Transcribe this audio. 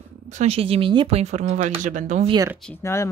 Sąsiedzi mnie nie poinformowali, że będą wiercić, no ale